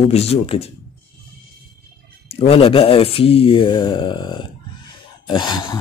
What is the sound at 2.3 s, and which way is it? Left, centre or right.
Speech, left.